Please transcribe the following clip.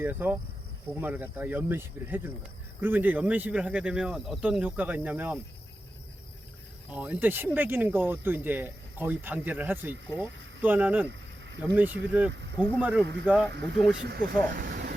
위해서 고구마를 갖다가 엽면 시비를 해주는 거예요. 그리고 이제 엽면 시비를 하게 되면 어떤 효과가 있냐면, 일단 신 배기는 것도 이제 거의 방지를 할 수 있고, 또 하나는 엽면 시비를 고구마를 우리가 모종을 심고서